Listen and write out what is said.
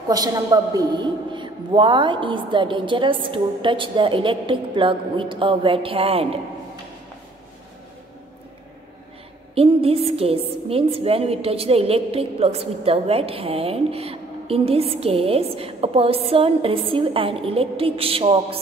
Question number B. Why is the dangerous to touch the electric plug with a wet hand? In this case, means when we touch the electric plugs with the wet hand, in this case, a person receive an electric shock.